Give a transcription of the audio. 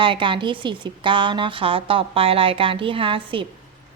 รายการที่49นะคะ ต่อไปรายการที่50